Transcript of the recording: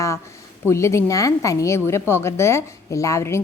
പുല്ല് തിന്നാൻ തനിയെ ദൂരെ പോകരുത്, എല്ലാവരുടെയും.